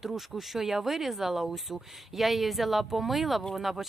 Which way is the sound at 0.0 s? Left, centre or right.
Centre.